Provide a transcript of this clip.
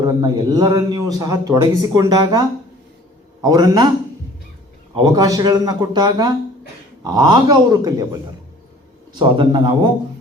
ಅವರನ್ನು ಎಲ್ಲರನ್ನೂ ಸಹ ತೊಡಗಿಸಿಕೊಂಡಾಗ, ಅವರನ್ನು ಅವಕಾಶಗಳನ್ನು ಕೊಟ್ಟಾಗ, ಆಗ ಅವರು ಕಲಿಯಬಲ್ಲರು. ಸೊ ಅದನ್ನು ನಾವು.